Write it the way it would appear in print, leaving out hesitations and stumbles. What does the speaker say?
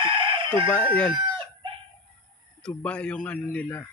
Tuba yan. Tuba yung ano nila.